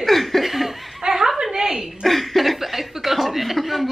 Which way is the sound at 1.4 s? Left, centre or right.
Centre.